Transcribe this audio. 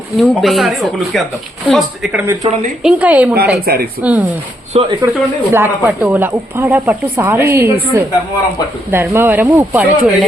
New bales. ఒకసారి ఒక look వేద్దాం. ఫస్ట్ ఇక్కడ మీరు చూడండి. ఇంకా ఏముంటాయి? కాటన్ శారీస్. సో ఇక్కడ చూడండి. బ్లాక్ పటోలా, ఉప్పాడ పట్టు సారీస్. ధర్మవరం పట్టు. ధర్మవరము, ఉప్పాడ చూడండి.